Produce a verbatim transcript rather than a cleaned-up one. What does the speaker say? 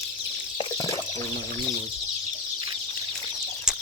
Ayan mga kaminos.